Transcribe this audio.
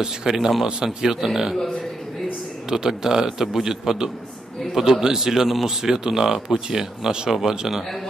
Харинама Санкиртаны, то тогда это будет подобно зеленому свету на пути нашего баджана.